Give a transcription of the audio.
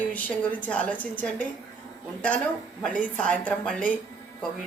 ఈ విషయం గురించి ఆలోచించండి. ఉంటాను, మళ్ళీ సాయంత్రం మళ్ళీ.